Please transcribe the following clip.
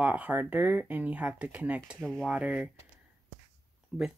Lot harder, and you have to connect to the water with